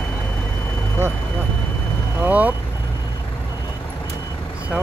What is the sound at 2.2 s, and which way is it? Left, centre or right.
Vehicle, centre.